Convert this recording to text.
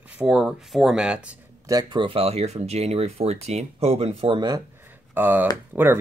4 format deck profile here from January 14, Hoben format, whatever.